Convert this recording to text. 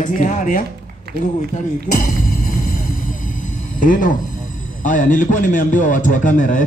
Harĩa nĩgũgwĩta rĩngĩ. Ĩno. Aya, nilikuwa nimeambiwa watu wa kamera.